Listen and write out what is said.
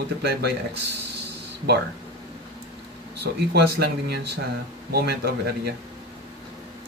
Multiply by x bar. So, equals lang din yun sa moment of area.